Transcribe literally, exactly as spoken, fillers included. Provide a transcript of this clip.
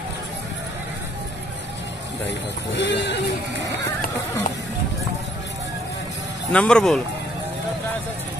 ढाई लाख हो गया। नंबर बोल।